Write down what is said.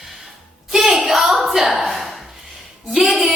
Kick 6, 7.